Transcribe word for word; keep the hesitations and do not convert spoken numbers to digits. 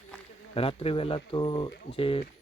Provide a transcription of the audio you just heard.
রাত্রিবেলা তো যে।